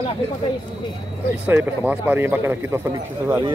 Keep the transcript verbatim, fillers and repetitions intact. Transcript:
É isso aí, pessoal. Mais parinha bacana aqui do nosso amigo Cesarinha.